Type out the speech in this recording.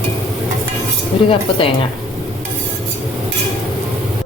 1 cup തേങ്ങ.